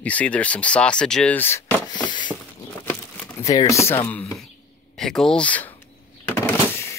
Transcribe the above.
You see there's some sausages. There's some pickles.